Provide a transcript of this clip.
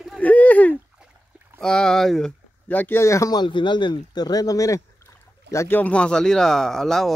Ay, Dios. Ya aquí ya llegamos al final del terreno, miren. Ya aquí vamos a salir al lado.